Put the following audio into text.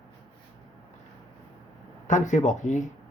ท่านเคยบอกงี้